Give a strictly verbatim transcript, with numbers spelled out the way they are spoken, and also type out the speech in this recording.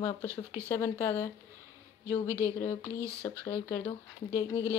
वापस fifty seven पे आ गए। जो भी देख रहे हो प्लीज़ सब्सक्राइब कर दो। देखने के लिए।